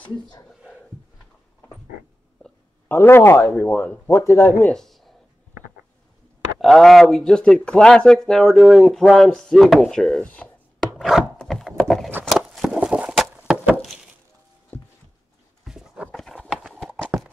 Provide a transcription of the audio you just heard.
Aloha, everyone. What did I miss? We just did classics. Now we're doing prime signatures.